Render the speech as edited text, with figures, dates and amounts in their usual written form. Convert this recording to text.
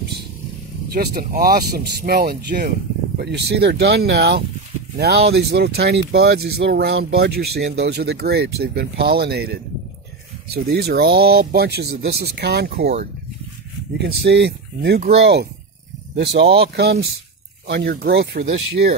Just an awesome smell in June. But you see they're done now. Now these little tiny buds, these little round buds you're seeing, those are the grapes. They've been pollinated. So these are all bunches of, this is Concord. You can see new growth. This all comes on your growth for this year.